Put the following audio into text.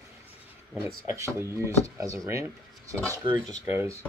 when it's actually used as a ramp. So the screw just goes